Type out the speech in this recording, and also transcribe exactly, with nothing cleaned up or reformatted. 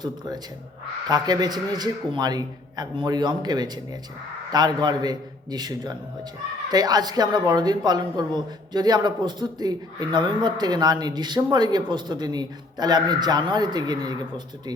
করেছেন। কাকে বেছে নিয়েছে? কুমারী এক মরিয়মকে বেছে নিয়েছেন, তার গর্ভে যিশুর জন্ম হয়েছে। তাই আজকে আমরা বড়দিন পালন করব। যদি আমরা প্রস্তুতি এই নভেম্বর থেকে না নিই, ডিসেম্বরে গিয়ে প্রস্তুতি নিই, তাহলে আপনি জানুয়ারিতে গিয়ে নিজেকে প্রস্তুতি।